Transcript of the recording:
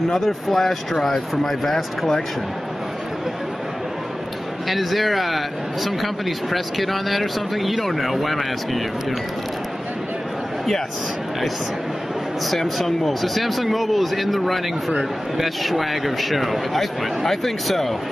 Another flash drive for my vast collection. And is there some company's press kit on that or something? You don't know. Why am I asking you? You know. Yes. It's Samsung Mobile. So Samsung Mobile is in the running for best swag of show at this point. I think so.